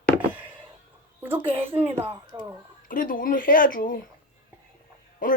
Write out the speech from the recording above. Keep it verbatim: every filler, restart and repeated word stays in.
무섭게 했습니다. 저. 그래도 오늘 해야죠. 오늘.